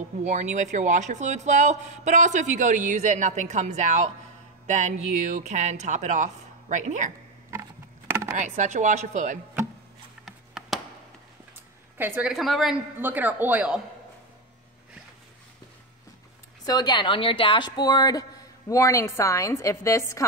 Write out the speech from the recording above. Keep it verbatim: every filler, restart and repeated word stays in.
Warn you if your washer fluid's low, but also if you go to use it and nothing comes out, then you can top it off right in here. All right, so that's your washer fluid. Okay, so we're gonna come over and look at our oil. So again, on your dashboard warning signs, if this comes